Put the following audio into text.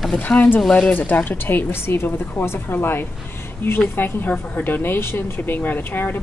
Of the kinds of letters that Dr. Tate received over the course of her life, usually thanking her for her donations, for being rather charitable.